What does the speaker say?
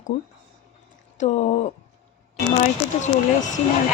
তো মার্কেটে চলে এসেছি।